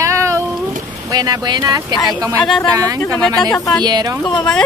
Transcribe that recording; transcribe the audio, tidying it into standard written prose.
Hello. Buenas, buenas, ¿qué tal? ¿Cómo están? ¿Cómo amanecieron? ¿Cómo?